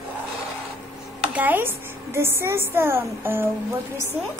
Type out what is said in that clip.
Guys, this is the what we say.